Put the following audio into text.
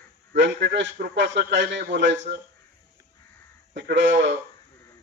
व्यंकटेश कृपाचं काय नाही बोलायचं तिकडं.